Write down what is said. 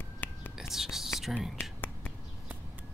It's just strange.